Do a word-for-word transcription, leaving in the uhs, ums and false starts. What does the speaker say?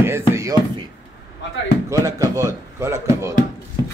איזה יופי. כל הכבוד, כל הכבוד.